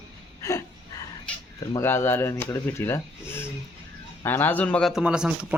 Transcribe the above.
तर मग आज आलो आम्ही इकडे भेटीला. आणि अजून बघा, तुम्हाला सांगतो.